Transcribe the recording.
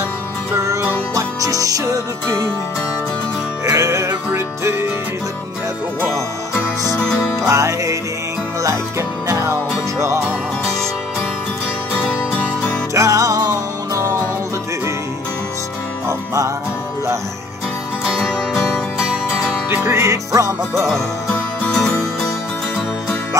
Remember what you should have been every day that never was, gliding like an albatross down all the days of my life, decreed from above.